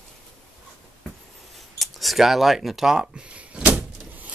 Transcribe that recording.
Skylight in the top.